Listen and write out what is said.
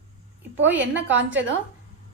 இப்போது எண்ணெய் காஞ்சதும்